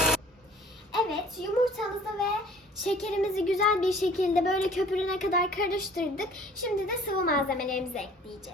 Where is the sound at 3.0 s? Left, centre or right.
Centre.